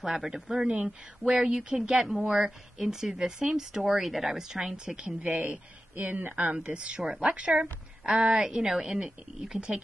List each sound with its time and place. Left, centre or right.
0.0 s a woman's voice: centre
0.8 s a sound: centre
1.8 s a woman's voice: centre
3.8 s a woman's voice: centre
5.2 s speech: right
7.0 s a woman's voice: centre
7.2 s a woman's voice: right